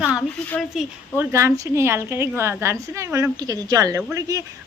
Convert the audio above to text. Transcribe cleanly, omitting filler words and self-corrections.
তো আমি কী করেছি, ওর গান শুনে, আলকারের গান শুনে আমি বললাম ঠিক আছে জল নেবো বলে গিয়ে।